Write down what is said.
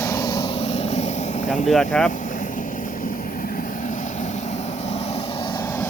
ยังเดือดครับ